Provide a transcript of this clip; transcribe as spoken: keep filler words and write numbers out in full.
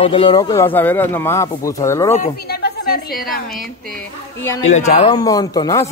De loroco y vas a ver nomás a pupusa de loroco. Al final vas a ver. Sinceramente. Y, ya no y le echaba un montonazo.